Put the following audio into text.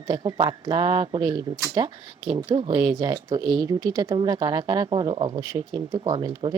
দেখো পাতলা করে এই রুটিটা কিন্তু হয়ে যায়। তো এই রুটিটা তোমরা কারা কারা করো অবশ্যই কিন্তু কমেন্ট করে।